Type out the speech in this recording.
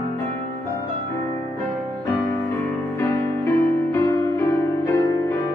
(no speech)